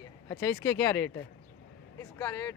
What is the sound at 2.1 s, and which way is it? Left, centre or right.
Speech, centre.